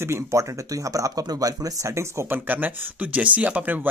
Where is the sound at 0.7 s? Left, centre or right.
Right.